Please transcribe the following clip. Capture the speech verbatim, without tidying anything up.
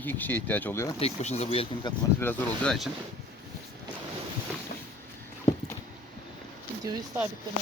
İki kişiye ihtiyaç oluyor. Tek başınıza bu yelkeni katlamanız biraz zor olacağı için. Videoyu sabitleme.